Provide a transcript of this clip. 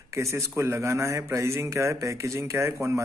कैसे इसको लगाना है, प्राइसिंग क्या है, पैकेजिंग क्या है, कौन।